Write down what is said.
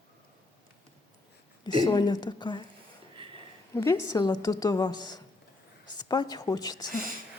И Соня такая: "Весело тут у вас. Спать хочется".